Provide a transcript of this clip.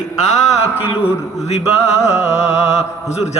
আকিলুর রিবা। হুজুর।